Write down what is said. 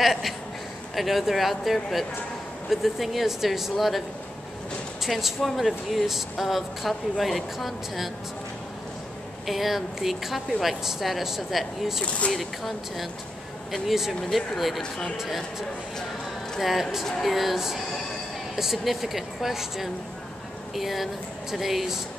I know they're out there, but the thing is, there's a lot of transformative use of copyrighted content and the copyright status of that user-created content and user-manipulated content that is a significant question in today's